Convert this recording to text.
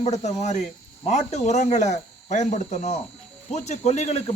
பயன்படுத்த மாதிரி மாட்டு உரங்களை பயன்படுத்தணும். பூச்சிக்கொல்லிகளுக்கு.